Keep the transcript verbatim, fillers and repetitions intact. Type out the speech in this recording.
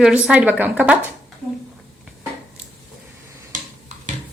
Haydi bakalım, kapat.